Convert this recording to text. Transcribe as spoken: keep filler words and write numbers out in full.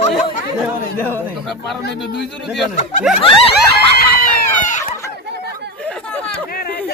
তোমরা পারো নাই তো দুইজনও দিয়ে।